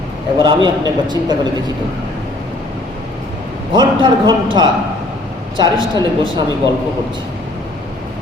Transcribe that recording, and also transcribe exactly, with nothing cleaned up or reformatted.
এবার আমি আপনি একবার চিন্তা করে দেখি তো, ঘন্টার ঘন্টা চারিস্টালে বসে আমি গল্প করছি।